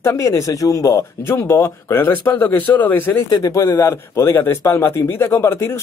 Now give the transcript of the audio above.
También es Jumbo. Jumbo, con el respaldo que solo de Celeste te puede dar. Bodega Tres Palmas te invita a compartir.